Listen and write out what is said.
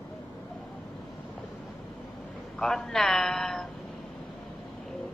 Con là.